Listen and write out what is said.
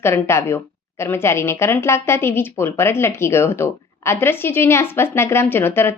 Current આવ્યો. કર્મચારીને current લાગતા તે વીજ પોલ પર જ લટકી ગયો હતો. આ દ્રશ્ય જોઈને આસપાસના ગ્રામજનો તરત